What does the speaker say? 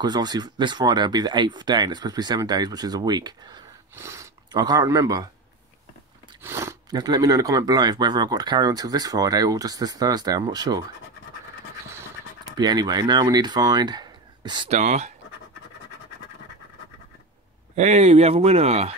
Because obviously this Friday will be the 8th day, and it's supposed to be 7 days, which is a week. I can't remember. You have to let me know in the comment below whether I've got to carry on till this Friday or just this Thursday. I'm not sure. But anyway, now we need to find a star. Hey, we have a winner.